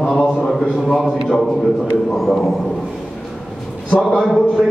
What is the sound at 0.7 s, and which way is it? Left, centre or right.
A man's voice, centre.